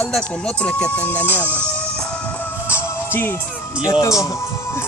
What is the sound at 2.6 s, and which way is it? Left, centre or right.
Music, left.